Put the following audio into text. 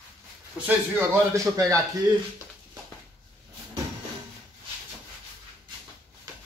Vocês viram agora, deixa eu pegar aqui.